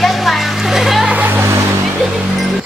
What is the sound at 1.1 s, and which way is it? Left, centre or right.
Music, right.